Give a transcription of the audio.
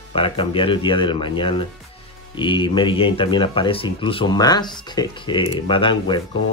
Para cambiar el día del mañana. Y Mary Jane también aparece incluso más que Madame Web. ¿Cómo?